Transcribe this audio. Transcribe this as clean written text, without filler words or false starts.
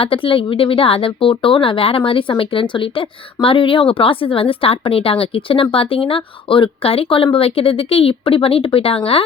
பாத்திரத்தில் விட விட அதை போட்டோம், நான் வேறு மாதிரி சமைக்கிறேன்னு சொல்லிட்டு மறுபடியும் அவங்க ப்ராசஸ் வந்து ஸ்டார்ட் பண்ணிட்டாங்க. கிச்சனை பார்த்தீங்கன்னா ஒரு கறி குழம்பு வைக்கிறதுக்கு இப்படி பண்ணிட்டு போயிட்டாங்க.